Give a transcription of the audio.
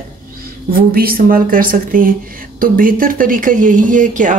वो भी इस्तेमाल कर सकते हैं। तो बेहतर तरीका यही है कि।